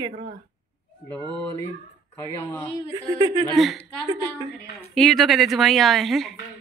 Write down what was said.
खा गया। ये तो कहते जमाई आए हैं।